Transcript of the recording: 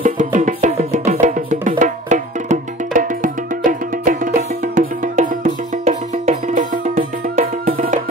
(no speech)